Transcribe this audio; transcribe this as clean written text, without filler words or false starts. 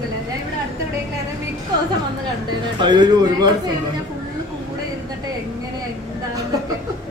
ഞാൻ ഇവിടെ അടുത്തെവിടെയെങ്കിലും മിക്ക ദിവസം വന്ന് കണ്ടേനെ. അയ്യോ, ഒരുപാട് ഞാൻ ഫുള്ള് കൂടെ ഇരുന്നിട്ട് എങ്ങനെ എന്താന്നൊക്കെ.